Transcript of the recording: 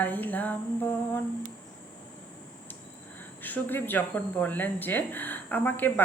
আইলাম বন। সুগ্রীব যখন বললেন যে আমাকে।